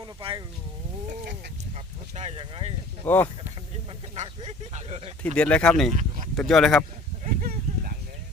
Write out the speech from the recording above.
ไปโอ้โหขับรถได้ยังไง โอ้ ขนาดนี้มันก็หนักเลย ที่เด็ดเลยครับนี่สุดยอดเลยครับ